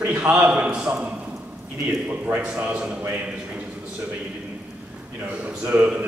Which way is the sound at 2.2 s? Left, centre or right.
Right.